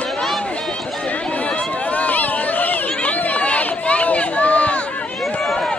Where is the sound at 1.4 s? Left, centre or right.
Left.